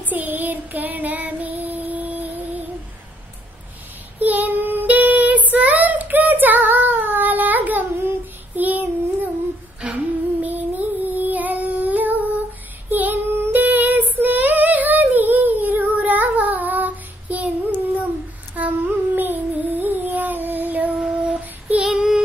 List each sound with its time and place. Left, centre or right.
0.0 s child singing: right
4.2 s child singing: right
9.9 s music: right
12.9 s female singing: right
18.6 s humming: right
21.0 s child singing: right